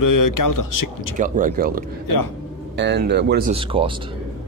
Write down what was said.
The Galder signature. Right, Galder. Yeah. And what does this cost?